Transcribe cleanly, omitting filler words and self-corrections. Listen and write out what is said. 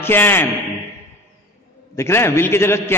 Can, देख रहे हैं, विल की जगह।